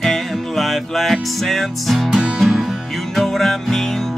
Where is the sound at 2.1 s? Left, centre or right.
Centre.